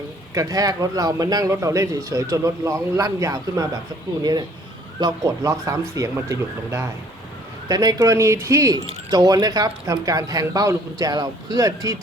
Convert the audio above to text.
กระแทกรถเรามานั่งรถเราเล่นเฉยๆจนรถร้องลั่นยาวขึ้นมาแบบสักครู่นี้เนี่ย เรากดล็อกซ้ำเสียงมันจะหยุดลงได้ แต่ในกรณีที่โจรนะครับทำการแทงเบ้าลูกกุญแจเราเพื่อที่